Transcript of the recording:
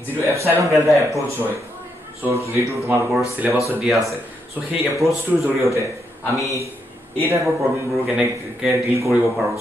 যিটো epsilon delta approach হয়, চ' যিটো তোমালোকৰ চিলেবাছত দিয়া আছে, চ' সেই এপ্ৰ'চটোৰ জৰিয়তে আমি এই টাইপৰ প্ৰব্লেমবোৰ কেনেকৈ ডিল কৰিব পাৰোঁ।